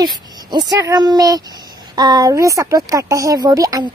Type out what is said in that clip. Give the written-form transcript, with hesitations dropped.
Instagram में reels upload करता है, वो भी।